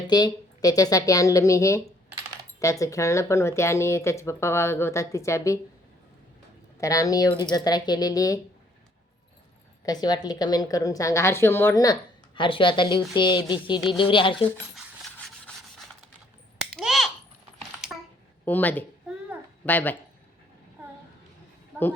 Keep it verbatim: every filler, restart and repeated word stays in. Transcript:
ते त्याच्यासाठी आणलं मी हे. त्याचं खेळणं पण होते आणि त्याचे पप्पा वागवतात तिच्या बी. तर आम्ही एवढी जत्रा केलेली आहे. कशी वाटली कमेंट करून सांगा. हर्षू मोड ना. हर्षू आता लिवते B C D. लिव रे हर्षू. उमा दे. Bye bye.